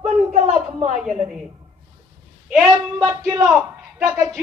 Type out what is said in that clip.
Pynkylla thymmai ïa lade. Im bad ki lok da ka